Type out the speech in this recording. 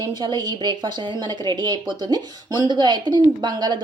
నిమిషాల్లో ఈ బ్రేక్ఫాస్ట్ అనేది మనకి రెడీ అయిపోతుంది. ముందుగా అయితే నేను బంగాళదుంప.